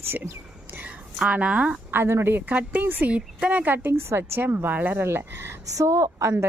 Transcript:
ஆனால் அதனுடைய கட்டிங்ஸ், இத்தனை கட்டிங்ஸ் வச்சேன், வளரலை. ஸோ அந்த